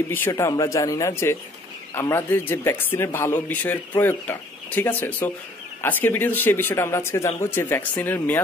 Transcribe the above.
বিষয়টা আমরা জানি না যে আমাদের যে ভ্যাকসিনের ভালো বিষয়ের প্রয়োগটা, ঠিক আছে। সো আজকের ভিডিওতে সেই বিষয়টা আমরা আজকে জানবো যে ভ্যাকসিনের মেয়াদ।